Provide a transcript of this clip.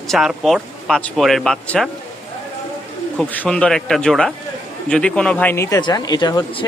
4 পর 5 পরের বাচ্চা, খুব সুন্দর একটা জোড়া। যদি কোনো ভাই নিতে চান, এটা হচ্ছে।